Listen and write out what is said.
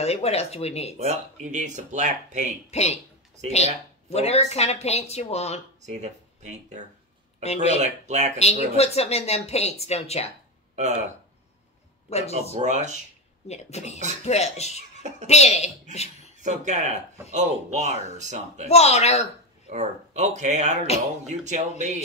What else do we need? Well, you need some black paint. Paint. See that? Whatever kind of paints you want. See the paint there? Acrylic, black acrylic. And you put something in them paints, don't you? A brush. Yeah, brush. Billy. Some kind of, oh, water or something. Water. Or, okay, I don't know. You tell me.